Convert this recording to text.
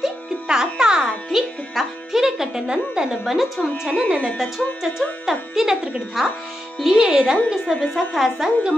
धिक ताता धिक ता थिरकट नंदन बन छुम छननन तछुम चछुम तप तिन त्रिगुधा लिए रंग सब सखा संग।